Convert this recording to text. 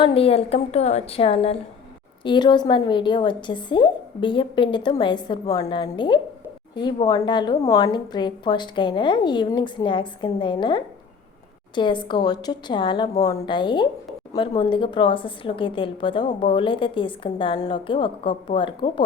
అండి, welcome to our channel. ఈరోజు మన వీడియో వచ్చేసి బియ్యం పిండితో మైసూర్ బోండా అండి. ఈ బోండాలు మార్నింగ్ బ్రేక్ఫాస్ట్కైనా ఈవినింగ్ స్నాక్స్ కింద అయినా చేసుకోవచ్చు, చాలా బాగుంటాయి. మరి ముందుగా ప్రాసెస్లోకి అయితే వెళ్ళిపోదాం. బౌల్ అయితే తీసుకున్న దానిలోకి ఒక కప్పు వరకు